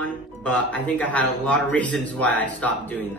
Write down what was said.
But I think I had a lot of reasons why I stopped doing that.